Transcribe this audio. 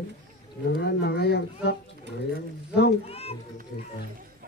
Nanga nanga yang sak, nanga yang zong.